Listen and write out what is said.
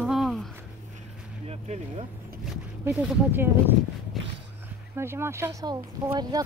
Ah. You are feeling, huh? Uite ce face ea, vezi? Mergem așa sau o.